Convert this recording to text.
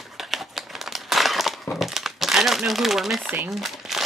I don't know who we're missing.